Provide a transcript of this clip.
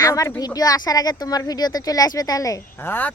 আমার ভিডিও আসার আগে তোমার ভিডিও তো চলে আসবে তাহলে। হ্যাঁ।